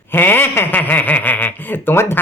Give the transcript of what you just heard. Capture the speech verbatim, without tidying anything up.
হ্যাঁ হ্যাঁ, হ্যাঁ, হ্যাঁ, হ্যাঁ, তোমার।